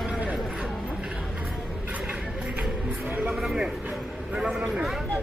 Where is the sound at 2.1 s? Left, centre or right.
Right.